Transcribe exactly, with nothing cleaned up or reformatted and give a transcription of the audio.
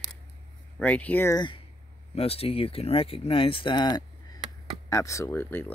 Right here, most of you can recognize that. Absolutely love.